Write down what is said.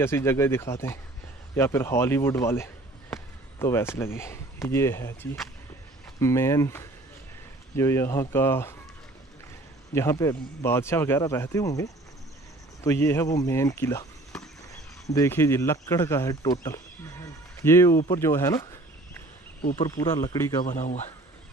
ऐसी जगह दिखाते हैं या फिर हॉलीवुड वाले, तो वैसे लगी। ये है जी मेन जो यहाँ का, जहाँ पे बादशाह वगैरह रहते होंगे, तो ये है वो मेन किला। देखिए जी लकड़ का है टोटल। ये ऊपर जो है ना, ऊपर पूरा लकड़ी का बना हुआ है।